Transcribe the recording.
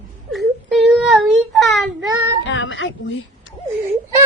เรื่องวิจารณ์นะ ไม่ไอ้อุ้ย